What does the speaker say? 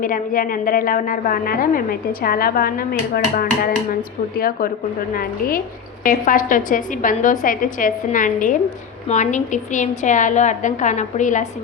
రంజాన్. అందరూ ఎలా ఉన్నారు? బాగున్నారా? మేమైతే చాలా బాగున్నాం. మీరు కూడా బాగుండాలని మనస్ఫూర్తిగా కోరుకుంటున్నా అండి. బ్రేక్ఫాస్ట్ వచ్చేసి బందోస అయితే చేస్తున్నా అండి. మార్నింగ్ టిఫిన్ ఏం చేయాలో అర్థం కానప్పుడు ఇలా.